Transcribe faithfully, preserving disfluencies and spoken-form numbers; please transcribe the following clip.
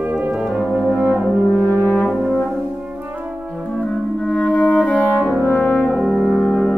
(no speech)